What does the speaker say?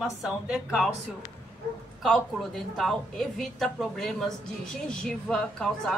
Formação de cálcio, cálculo dental, evita problemas de gengiva.